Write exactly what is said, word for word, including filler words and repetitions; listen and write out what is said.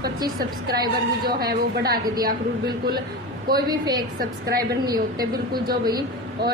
पच्चीस सब्सक्राइबर भी जो है वो बढ़ा के दिया करूँ। बिल्कुल कोई भी फेक सब्सक्राइबर नहीं होते बिल्कुल जो भाई। और।